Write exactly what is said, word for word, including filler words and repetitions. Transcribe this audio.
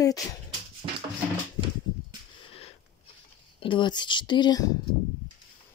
двадцать четыре.